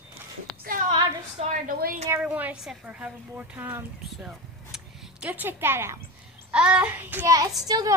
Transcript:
So I just started deleting everyone except for hoverboard time, so go check that out. Yeah, it's still going.